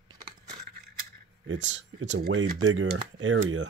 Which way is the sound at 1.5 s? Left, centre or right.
Right.